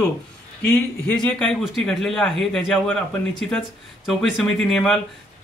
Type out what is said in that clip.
की हे जे काही गोष्टी घडलेल्या आहेत त्याच्यावर आपण निश्चितच चौकशी समिती नेमाल.